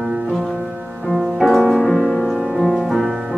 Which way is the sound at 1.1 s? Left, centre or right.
Centre.